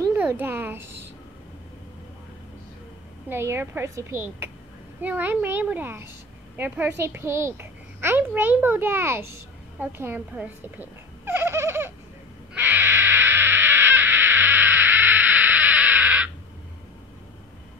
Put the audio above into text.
Rainbow Dash. No, you're Percy Pink. No, I'm Rainbow Dash. You're Percy Pink. I'm Rainbow Dash. Okay, I'm Percy Pink.